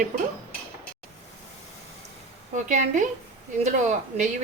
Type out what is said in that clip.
ఇప్పుడు ఓకే అండి, ఇందులో నెయ్యి.